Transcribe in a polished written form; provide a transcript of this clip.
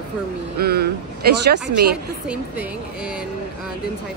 For me. It's just me. I tried the same thing in Din Tai.